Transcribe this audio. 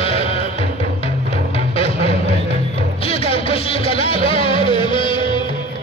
Jikan kushi kana gode.